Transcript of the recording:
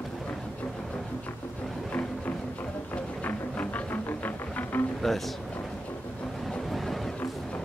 Nice.